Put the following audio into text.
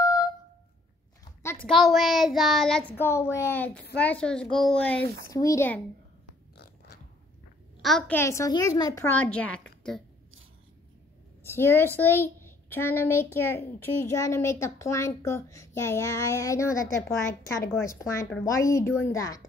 First let's go with Sweden. Okay, so here's my project. Seriously? Trying to make the plant go. Yeah, I know that the plant category is plant, but why are you doing that?